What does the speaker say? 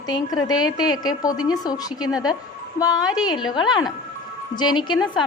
ഹൃദയത്തെയൊക്കെ പൊതിഞ്ഞു സൂക്ഷിക്കുന്നത് വാരിയെല്ലുകളാണ്. ജനിക്കുന്ന